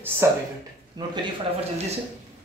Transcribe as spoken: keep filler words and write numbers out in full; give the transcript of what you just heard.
सब unit. Note करिए फटाफट जल्दी से।